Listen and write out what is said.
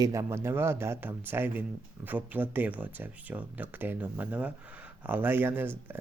Монро, да, там це він воплотив оце всю доктрину Монро, але я не.